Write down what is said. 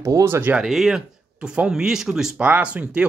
Pousa de Areia, Tufão Místico do Espaço, Enterro.